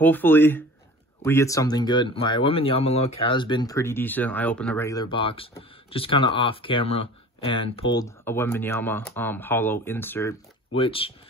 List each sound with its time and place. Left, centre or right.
0.0 s speech: centre